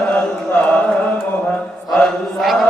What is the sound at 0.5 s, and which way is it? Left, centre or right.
Music, left.